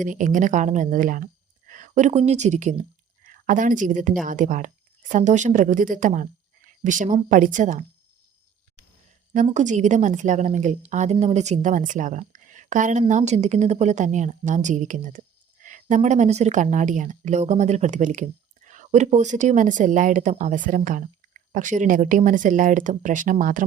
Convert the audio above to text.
എങ്ങനെ കാണുന്നു എന്നതിലാണ്. ഒരു കുഞ്ഞു ചിരിക്കുന്നു. അതാണ് ജീവിതത്തിന്റെ ആദ്യ പാഠം. സന്തോഷം പ്രകൃതിദത്തമാണ്, വിഷമം പഠിച്ചതാണ്. നമുക്ക് ജീവിതം മനസ്സിലാകണമെങ്കിൽ ആദ്യം നമ്മുടെ ചിന്ത മനസ്സിലാകണം. കാരണം നാം ചിന്തിക്കുന്നത് പോലെ തന്നെയാണ് നാം ജീവിക്കുന്നത്. നമ്മുടെ മനസ്സൊരു കണ്ണാടിയാണ്, ലോകം അതിൽ പ്രതിഫലിക്കുന്നു. ഒരു പോസിറ്റീവ് മനസ്സ് എല്ലായിടത്തും അവസരം കാണും. പക്ഷെ ഒരു നെഗറ്റീവ് മനസ്സ് എല്ലായിടത്തും പ്രശ്നം മാത്രം.